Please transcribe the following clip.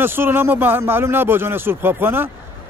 Sûr ama malum ne bacanê sûr bi xwe bi xwe ne.